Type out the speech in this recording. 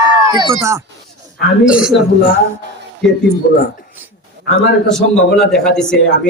ঠিক কথা। আমি একটা পোলা, এতিম পোলা, আমার একটা সম্ভাবনা দেখা দিছে, আমি।